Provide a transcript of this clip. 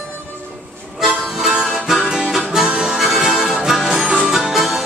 (no speech)